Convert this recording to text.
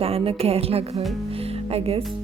Than a Kerala girl, I guess.